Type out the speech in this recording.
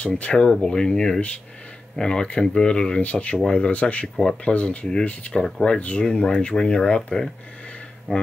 And terrible in use, and I converted it in such a way that it's actually quite pleasant to use. It's got a great zoom range when you're out there.